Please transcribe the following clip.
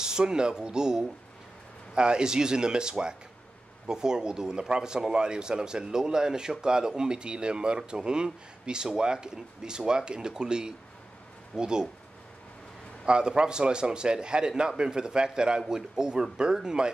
Sunnah of wudu is using the miswak before wudu. And the Prophet ﷺ said, "Lola an ashukka ala ummati lamartuhum bisiwak inda kulli wudu." The Prophet ﷺ said, had it not been for the fact that I would overburden my